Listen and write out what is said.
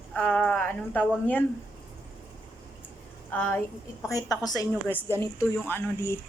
Anong tawag niyan? Ipakita ko sa inyo guys, ganito yung ano dito.